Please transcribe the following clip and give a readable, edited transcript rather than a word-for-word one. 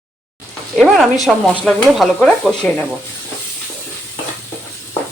এবার আমি সব মশলাগুলো ভালো করে কষিয়ে নেব।